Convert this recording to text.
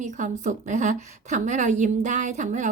มีความสุขนะคะทำให้เรายิ้มได้ทำให้เรา